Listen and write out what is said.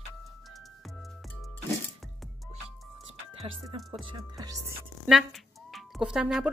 ترسیدم، خودشم ترسید. نه گفتم نه.